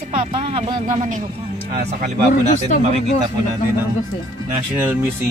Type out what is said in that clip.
Si Papa habang nagmamaneho ka. Sa kaliwa po natin, makikita po natin ang National Museum.